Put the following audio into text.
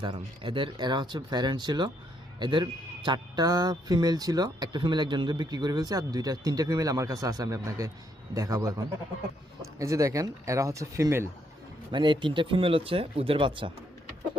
দাঁড়ান, এরা হচ্ছে প্যারেন্ট ছিল, এদের চারটা ফিমেল ছিল, একটা ফিমেল একজনকে বিক্রি করে ফেলছে, আর দুইটা তিনটা ফিমেল আমার কাছে আছে, আমি আপনাকে দেখাবো এখন। এই যে দেখেন, এরা হচ্ছে ফিমেল, মানে এই তিনটা ফিমেল হচ্ছে ওদের বাচ্চা।